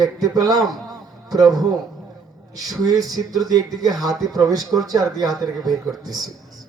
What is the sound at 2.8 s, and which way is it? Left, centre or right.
Speech, right.